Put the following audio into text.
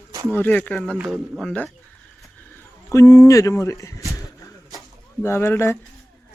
മുറിയൊക്കെ ഉണ്ടെന്ന് തോന്നുന്നുണ്ട്. കുഞ്ഞൊരു മുറി. ഇത് അവരുടെ.